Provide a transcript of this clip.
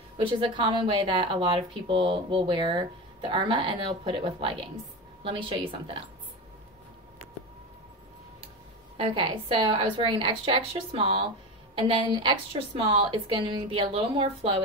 which is a common way that a lot of people will wear the Urma, and they'll put it with leggings. Let me show you something else. Okay, so I was wearing an extra, extra small, and then extra small is going to be a little more flowy.